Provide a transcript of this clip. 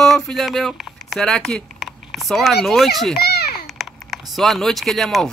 Filha meu. Será que só à noite? Só à noite que ele é malvado?